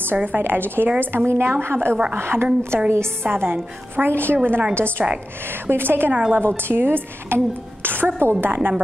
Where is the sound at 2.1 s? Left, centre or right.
Right.